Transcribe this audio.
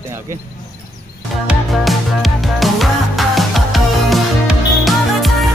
हैं आगे।